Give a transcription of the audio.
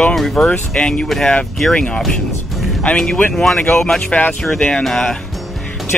Go in reverse, and you would have gearing options. I mean, you wouldn't want to go much faster than 10.